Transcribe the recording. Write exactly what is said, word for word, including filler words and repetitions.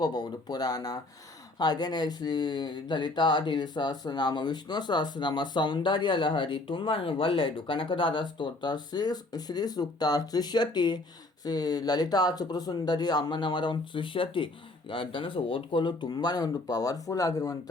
ಬಹುದು ಪುರಾಣ. ಹಾಗೆಯೇ ಶ್ರೀ ಲಲಿತಾದೇವಿ ಸಹಸ್ರನಾಮ, ವಿಷ್ಣು ಸಹಸ್ರನಾಮ, ಸೌಂದರ್ಯ ಲಹರಿ ತುಂಬಾ ಒಳ್ಳೆಯದು. ಕನಕಧಾರ ಸ್ತೋತ್ರ, ಶ್ರೀ ಶ್ರೀ ಸೂಕ್ತ, ತ್ರಿಶತಿ, ಶ್ರೀ ಲಲಿತಾ ತ್ರಿಪುರ ಸುಂದರಿ ಅಮ್ಮನವರ ಒಂದು ತ್ರಿಶತಿ, ಅದನ್ನು ಸಹ ಓದ್ಕೊಳ್ಳೋದು ತುಂಬಾ ಒಂದು ಪವರ್ಫುಲ್ ಆಗಿರುವಂಥ.